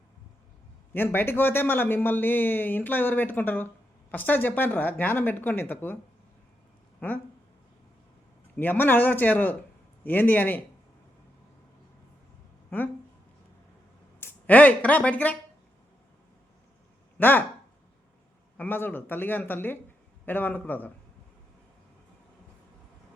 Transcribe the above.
నేను బయటకు పోతే మళ్ళీ మిమ్మల్ని ఇంట్లో ఎవరు పెట్టుకుంటారు? ఫస్ట్ అది చెప్పాను రా, జ్ఞానం పెట్టుకోండి ఇంతకు. మీ అమ్మని అడగచ్చారు ఏంది అని. ఏయ్ రా బయటికి రా దా. అమ్మ చూడు, తల్లి కాని తల్లి ఎడమనుకున్నది.